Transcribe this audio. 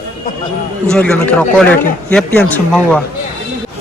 જોઈ લો મિત્રો, quality, APMC Mahuva.